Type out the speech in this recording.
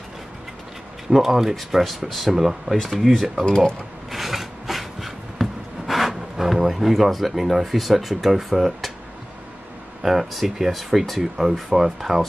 Not AliExpress, but similar. I used to use it a lot. Anyway, you guys let me know. If you search for Gophert CPS 3205 power